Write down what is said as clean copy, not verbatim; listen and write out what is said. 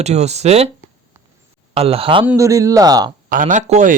হচ্ছে আলহামদুলিল্লাহ আনা।